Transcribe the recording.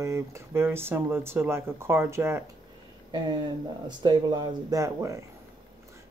Very similar to like a car jack, and stabilize it that way.